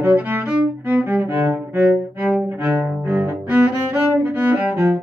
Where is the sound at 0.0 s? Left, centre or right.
Right.